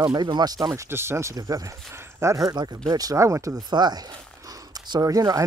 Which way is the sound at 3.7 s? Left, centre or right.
Right.